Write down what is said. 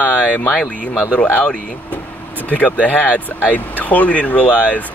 My Miley, my little Audi, to pick up the hats. I totally didn't realize.